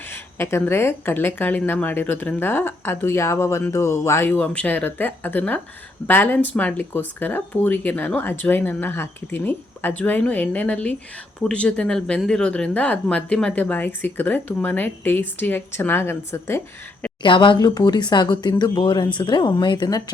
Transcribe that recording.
ಯಾಕಂದರೆ ಕಡಲೆಕಾಳಿಂದ ಮಾಡಿರೋದ್ರಿಂದ ಅದು ಯಾವ ಒಂದು ವಾಯು ಅಂಶ ಇರುತ್ತೆ, ಅದನ್ನು ಬ್ಯಾಲೆನ್ಸ್ ಮಾಡಲಿಕ್ಕೋಸ್ಕರ ಪೂರಿಗೆ ನಾನು ಅಜ್ವೈನನ್ನು ಹಾಕಿದ್ದೀನಿ. ಅಜ್ವೈನು ಎಣ್ಣೆಯಲ್ಲಿ ಪೂರಿ ಜೊತೆನಲ್ಲಿ ಬೆಂದಿರೋದ್ರಿಂದ ಅದು ಮಧ್ಯೆ ಮಧ್ಯೆ ಬಾಯಿಗೆ ಸಿಕ್ಕಿದ್ರೆ ತುಂಬಾ ಟೇಸ್ಟಿಯಾಗಿ ಚೆನ್ನಾಗಿ ಅನಿಸುತ್ತೆ. ಯಾವಾಗಲೂ ಪೂರಿ ಸಾಗು ತಿಂದು ಬೋರ್ ಅನಿಸಿದ್ರೆ ಒಮ್ಮೆ ಇದನ್ನು.